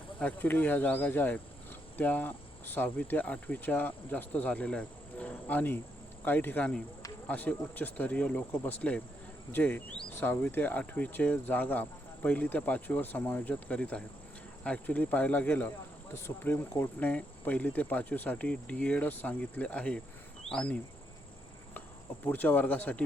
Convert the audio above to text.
Actually ह्या जागा ज्या आहेत त्या सहावी ते आठवीच्या जास्त झालेल्या आहेत आणि काही ठिकाणी असे उच्चस्तरीय लोक बसले आहेत जे सहावी ते आठवीचे जागा पहिली ते पाचवीवर समायोजित करीत आहेत. ॲक्च्युली पाहायला गेलं तर सुप्रीम कोर्टने पहिली ते पाचवीसाठी D.Ed.च सांगितले आहे आणि पुढच्या वर्गासाठी.